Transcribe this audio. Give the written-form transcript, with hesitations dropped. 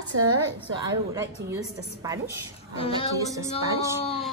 So I would like to use the sponge. I would like to use the sponge.